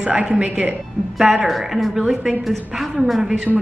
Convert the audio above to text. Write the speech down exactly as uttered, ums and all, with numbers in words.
I can make it better. And I really think this bathroom renovation would